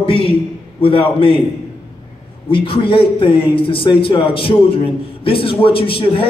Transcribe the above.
Be without man. We create things to say to our children, this is what you should have.